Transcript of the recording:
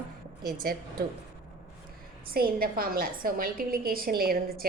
Z2. So இந்த formula. So மல்டிப்ளிகேஷனில் இருந்துச்சு.